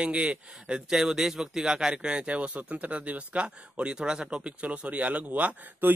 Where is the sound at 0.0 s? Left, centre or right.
Right.